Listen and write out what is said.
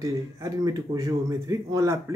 Arithmético-géométrique, on l'applique.